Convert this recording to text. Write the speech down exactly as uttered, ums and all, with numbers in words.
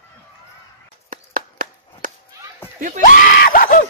Tiếp.